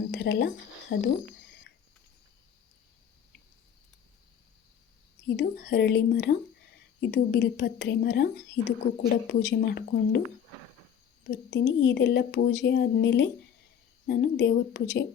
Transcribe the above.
ಅಂತಾರಲ್ಲ ಅದು. ಇದು ಅರಳಿ ಮರ, ಇದು ಬಿಲ್ಪತ್ರೆ ಮರ. ಇದಕ್ಕೂ ಕೂಡ ಪೂಜೆ ಮಾಡಿಕೊಂಡು ಬರ್ತೀನಿ. ಇದೆಲ್ಲ ಪೂಜೆ ಆದಮೇಲೆ ನಾನು ದೇವ್ರ ಪೂಜೆ.